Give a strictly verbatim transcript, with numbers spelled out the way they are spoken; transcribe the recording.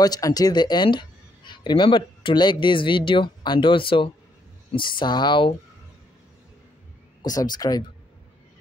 Watch until the end. Remember to like this video and also msisahau kusubscribe.